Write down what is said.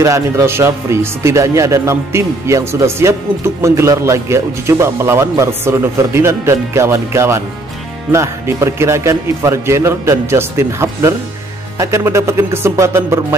Perkiraan Indra Sjafri, setidaknya ada 6 tim yang sudah siap untuk menggelar laga uji coba melawan Marselino Ferdinan dan kawan-kawan. Nah, diperkirakan Ivar Jenner dan Justin Hubner akan mendapatkan kesempatan bermain.